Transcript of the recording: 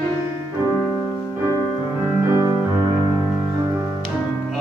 (no speech)